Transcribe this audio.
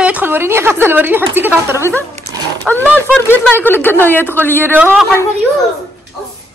يدخل. وريني يا غزل، وريني، حطيه كده على الترابيزة. الله، الفار بيطلع ياكل الجبنة ويدخل يروح.